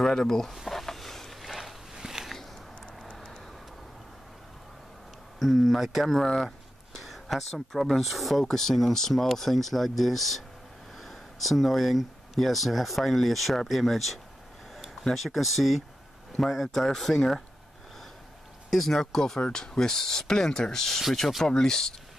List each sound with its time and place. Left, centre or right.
0.0 s speech: centre
0.6 s a sound: centre
5.4 s speech: centre
6.1 s speech: centre
7.0 s a sound: centre
8.0 s speech: centre
18.7 s speech: centre
21.5 s speech: centre